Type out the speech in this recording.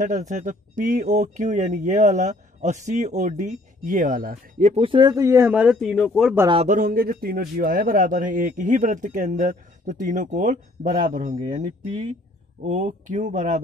अंश है, तो POQ यानी ये वाला और COD ये वाला, ये पूछ रहे हैं। तो ये हमारे तीनों कोण बराबर होंगे, जब तीनों जीवाएं बराबर हैं एक ही वृत्त के अंदर तो तीनों कोण बराबर होंगे, यानी POQ बराबर।